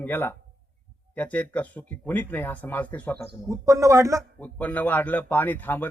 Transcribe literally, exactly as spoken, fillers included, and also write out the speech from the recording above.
गेला त्याच्या इतका सुखी कोणीच नाही असं माझं ते स्वतःच मत. उत्पन्न वाढलं. उत्पन्न वाढलं, पाणी थांबत.